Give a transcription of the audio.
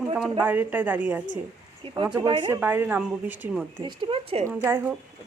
কেমন বাইরেরটায় দাঁড়িয়ে আছে, আমাকে বলছে বাইরে নামবো বৃষ্টির মধ্যে। বৃষ্টি পড়ছে। যাই হোক।